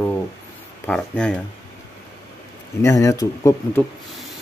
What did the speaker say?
Faradnya ya. Ini hanya cukup untuk